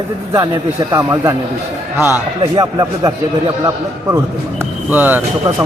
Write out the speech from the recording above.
जाण्यापेक्षा, कामाला जाण्यापेक्षा आपलं हे आपलं आपलं घरच्या घरी आपलं आपलं परवडतं मला. सुखा.